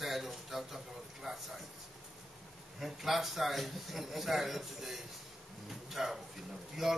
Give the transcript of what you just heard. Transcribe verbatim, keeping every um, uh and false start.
Said, without talking about the class size. Class size in Sierra Leone today is terrible. You all.